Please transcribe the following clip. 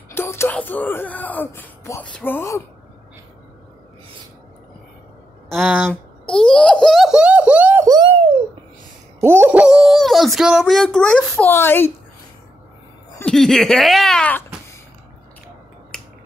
What's wrong? Ooh, that's gonna be a great fight! Yeah!